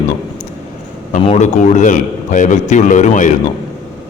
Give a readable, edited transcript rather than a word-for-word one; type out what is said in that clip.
നമ്മോട് കൂടുതൽ ഭയഭക്തിയുള്ളവരുമായിരുന്നു.